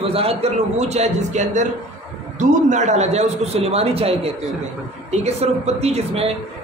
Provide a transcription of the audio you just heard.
वजाहत कर लूँ, वो चाय जिसके अंदर दूध ना डाला जाए उसको सुलेमानी चाय कहते होते हैं, ठीक है। सिर्फ पत्ती जिसमें।